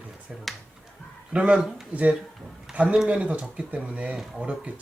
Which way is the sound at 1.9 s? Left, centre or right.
Right.